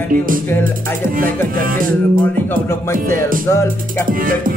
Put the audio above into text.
New shell, I just like a turtle falling out of my cell. Girl, captivating.